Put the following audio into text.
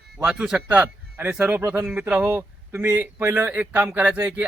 वाचू शकतात. आणि सर्वप्रथम मित्र हो, तुम्ही पहिलं एक काम करायचं आहे की.